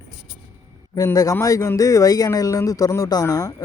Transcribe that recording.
இப்போ இந்த கம்மாய்க்கு வந்து வைகை அணையிலேருந்து திறந்து விட்டாங்கன்னா.